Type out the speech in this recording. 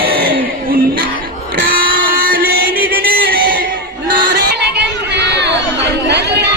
ఉన్నా లేనిది నేడే.